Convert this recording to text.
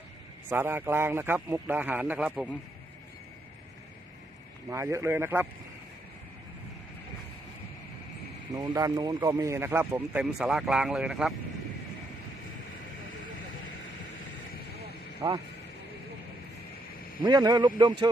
ศาลากลางนะครับ มุกดาหารนะครับผม มาเยอะเลยนะครับ นู้นด้านนู้นก็มีนะครับ ผมเต็มศาลากลางเลยนะครับ ฮะ មានហើយលុបដើមឈើ។